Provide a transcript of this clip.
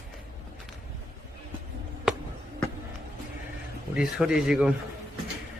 우리 설이 지금.